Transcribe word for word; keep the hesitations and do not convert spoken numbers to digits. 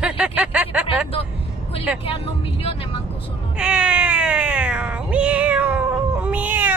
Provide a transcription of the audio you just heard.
Quelli che, che prendo, quelli che hanno un milione manco sono. Miau, miau.